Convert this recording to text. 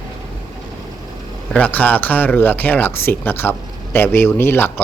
ราคาค่าเรือแค่หลักสิบนะครับ แต่วิวนี้หลัก